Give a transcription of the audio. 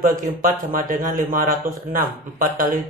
Bagi 4 sama dengan 506. 4 kali.